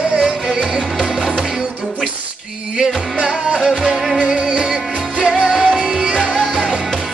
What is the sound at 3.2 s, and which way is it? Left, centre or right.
Music, right.